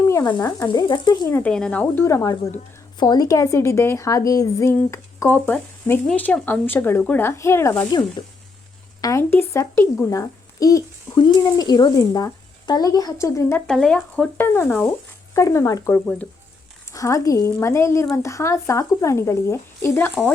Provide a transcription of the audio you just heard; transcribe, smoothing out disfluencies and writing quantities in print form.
ಅನಿಮಿಯವನ್ನು ಅಂದರೆ ರಕ್ತಹೀನತೆಯನ್ನು ನಾವು ದೂರ ಮಾಡ್ಬೋದು. ಫಾಲಿಕ್ ಆ್ಯಸಿಡ್ ಇದೆ, ಹಾಗೆ zinc, copper, magnesium ಅಂಶಗಳು ಕೂಡ ಹೇರಳವಾಗಿ ಉಂಟು. ಆ್ಯಂಟಿಸೆಪ್ಟಿಕ್ ಗುಣ ಈ ಹುಲ್ಲಿನಲ್ಲಿ ಇರೋದ್ರಿಂದ ತಲೆಗೆ ಹಚ್ಚೋದ್ರಿಂದ ತಲೆಯ ಹೊಟ್ಟನ್ನು ನಾವು ಕಡಿಮೆ ಮಾಡ್ಕೊಳ್ಬೋದು. ಹಾಗೆಯೇ ಮನೆಯಲ್ಲಿರುವಂತಹ ಸಾಕು ಪ್ರಾಣಿಗಳಿಗೆ ಇದರ.